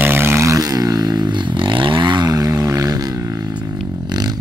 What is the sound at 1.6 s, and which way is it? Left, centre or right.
Vehicle, right.